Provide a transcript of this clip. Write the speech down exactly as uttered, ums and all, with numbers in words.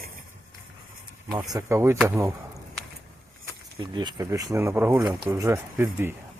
Максика витягнув з-під ліжка, пішли на прогулянку, і вже відбій.